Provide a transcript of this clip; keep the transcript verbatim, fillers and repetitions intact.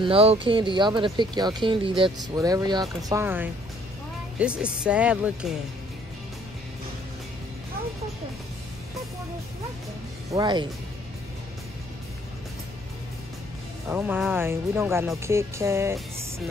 No candy. Y'all better pick y'all candy. That's whatever y'all can find. This is sad looking. Right. Oh my. We don't got no Kit Kats.